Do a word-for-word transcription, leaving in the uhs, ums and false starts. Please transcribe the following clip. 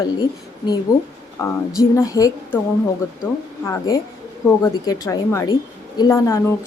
ಅಲ್ಲಿ ನೀವು ಜೀವನ ಹೇಗೆ ತೊಗೊಂಡು ಹೋಗುತ್ತೋ ಹಾಗೆ ಹೋಗೋದಕ್ಕೆ ಟ್ರೈ ಮಾಡಿ. ಇಲ್ಲ ನಾನು.